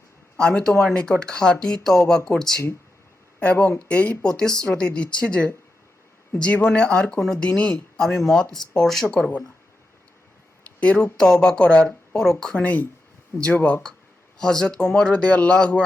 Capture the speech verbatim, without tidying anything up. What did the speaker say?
আমি তোমার নিকট খাঁটি তওবা করছি এবং এই প্রতিশ্রুতি দিচ্ছি যে জীবনে আর কোনো দিনই আমি মদ স্পর্শ করব না। এরূপ তওবা করার পরক্ষণেই যুবক হজরত ওমর রদিয়াল্লাহু।